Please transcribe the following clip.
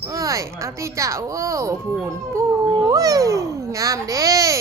เอ้ย เอาติจ้า โอ้ พูน ปุ้ย งามเด้